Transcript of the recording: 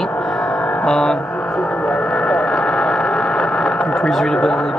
Increase readability.